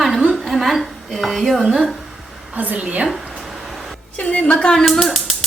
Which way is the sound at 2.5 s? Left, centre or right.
Right.